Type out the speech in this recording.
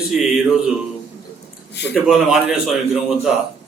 ఈరోజు పుట్టపాలెం ఆంజనేయ స్వామి విగ్రహం వద్ద